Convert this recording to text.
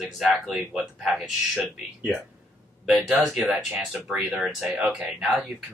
Exactly what the package should be. Yeah. But it does give that chance to breather and say, okay, now that you've